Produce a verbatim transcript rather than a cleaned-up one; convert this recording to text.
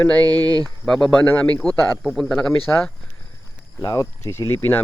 Ay bababa ng aming kuta at pupunta na kami sa laot. Sisilipin namin.